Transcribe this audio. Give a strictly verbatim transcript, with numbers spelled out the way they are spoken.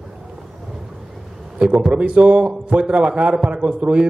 El compromiso fue trabajar para construir.